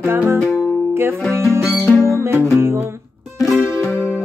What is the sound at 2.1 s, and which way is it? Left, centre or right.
Music, right.